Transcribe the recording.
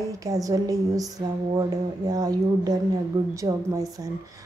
Casually use the word, "Yeah, you done a good job, my son."